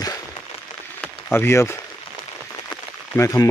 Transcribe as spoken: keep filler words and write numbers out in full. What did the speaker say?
अभी अब मैं खम्बा।